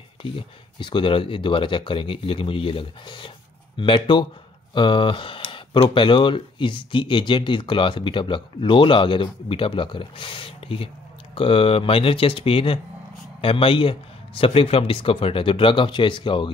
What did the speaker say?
ठीक है, इसको ज़रा दोबारा चेक करेंगे, लेकिन मुझे ये लगा metoprolol is the agent is class beta blocker, lol आ गया तो बीटा ब्लॉकर है, ठीक है। Minor chest pain है, MI है, suffering from discomfort है, तो drug of choice क्या होगी?